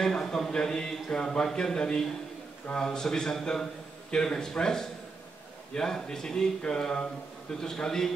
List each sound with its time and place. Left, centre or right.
0.0 s speech: centre